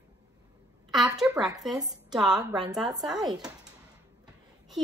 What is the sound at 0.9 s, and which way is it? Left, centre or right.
A woman's voice, centre.